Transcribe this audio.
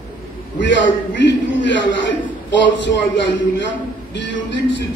We do realize also as a union the unique situation.